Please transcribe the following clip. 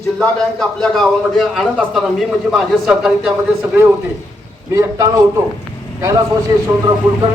जिल्हा बँक आपल्या गावामध्ये आणत असताना मी म्हणजे माझे सहकारी त्यामध्ये सगळे होते, मी एकटा नव्हतो. कैलासवासी यशवंतराव कुलकर्णी.